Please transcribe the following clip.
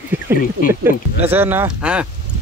என்ன சார்ண்ணா?